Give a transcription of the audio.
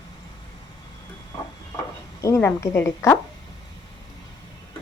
ഇനി നമുക്കിതെടുക്കാം.